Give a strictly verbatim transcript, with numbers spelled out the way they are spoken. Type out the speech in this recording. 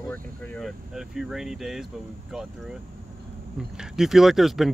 Working pretty hard. Had a few rainy days, but we've got through it. Do you feel like there's been